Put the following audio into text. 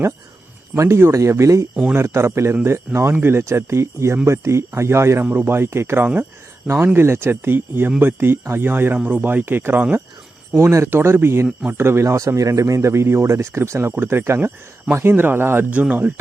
வண்டியுடைய விலை ஓனர் தரப்பிலிருந்து 4,85,000 ரூபாய் கேட்குறாங்க. 4,85,000 ரூபாய் கேட்குறாங்க. ஓனர் தொடர்பு எண் மற்றும் விலாசம் இரண்டுமே இந்த வீடியோட டிஸ்கிரிப்ஷனில் கொடுத்துருக்காங்க. மஹேந்திரால அர்ஜுன்.